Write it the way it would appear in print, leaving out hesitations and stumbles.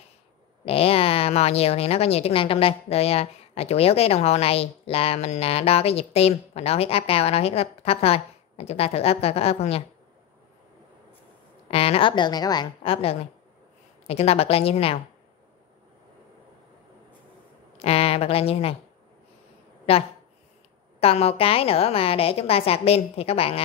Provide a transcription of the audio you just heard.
Để mò nhiều thì nó có nhiều chức năng trong đây. Rồi chủ yếu cái đồng hồ này là mình đo cái nhịp tim và đo huyết áp cao và đo huyết áp thấp thôi. Chúng ta thử ấp coi có ấp không nha. À, nó ấp được này các bạn, ấp được này. Thì chúng ta bật lên như thế nào? À, bật lên như thế này. Rồi. Còn một cái nữa mà để chúng ta sạc pin thì các bạn.